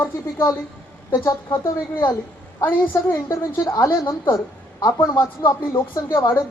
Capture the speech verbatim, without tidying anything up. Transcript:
प्रकारची पिकं आली, त्याच्यात खतं वेगळी आली आणि हे सगळे इंटरव्हेन्शन आल्यानंतर आपण वाचलो. आपली लोकसंख्या वाढत.